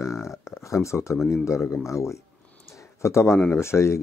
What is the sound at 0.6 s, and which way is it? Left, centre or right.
Speech, left.